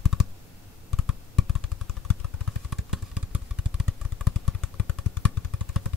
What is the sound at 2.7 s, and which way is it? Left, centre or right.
Vehicle, centre.